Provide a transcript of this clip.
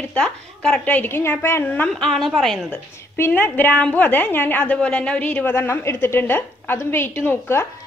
എടുത്താൽ കറക്റ്റായിരിക്കും. ഞാൻ ഇപ്പോൾ എണ്ണം ആണ് പറയുന്നത്. പിന്നെ ഗ്രാമ്പു അതെ, ഞാൻ അതുപോലെ തന്നെ ഒരു 20 എണ്ണം എടുത്തിട്ടുണ്ട്. അതും വെയിറ്റ് നോക്കുക.